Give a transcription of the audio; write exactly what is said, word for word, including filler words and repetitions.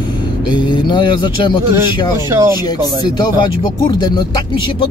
No ja zacząłem o tym Xiaomi, Xiaomi się ekscytować, tak. Bo kurde, no tak mi się podoba.